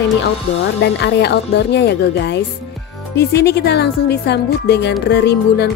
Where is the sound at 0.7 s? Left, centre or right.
Left.